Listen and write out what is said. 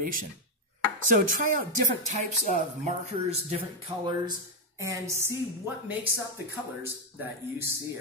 So try out different types of markers, different colors, and see what makes up the colors that you see.